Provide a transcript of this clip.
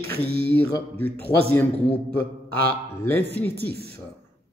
Écrire du troisième groupe à l'infinitif.